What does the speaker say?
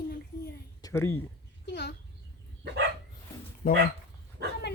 นั่นคืออะไร เชอรี่ จริงเหรอ น้อง ถ้ามัน